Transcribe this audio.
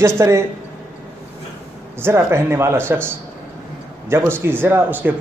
जिस तरह ज़िरा पहनने वाला शख्स जब उसकी ज़िरा उसके।